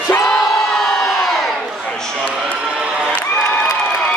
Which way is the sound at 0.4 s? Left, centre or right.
Centre.